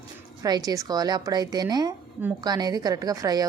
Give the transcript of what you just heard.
Fry చేసుకోవాలి. అప్పుడైతేనే ముక్క అనేది కరెక్ట్గా ఫ్రై.